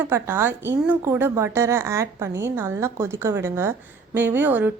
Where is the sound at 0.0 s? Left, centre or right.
Centre.